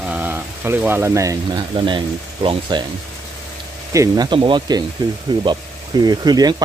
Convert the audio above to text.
เขาเรียกว่าระแนงนะฮะระแนงกรองแสง เก่งนะต้องบอกว่าเก่งคือแบบคือเลี้ยงปลา